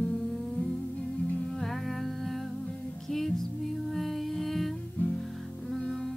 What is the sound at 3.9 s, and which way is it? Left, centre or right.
Music, centre.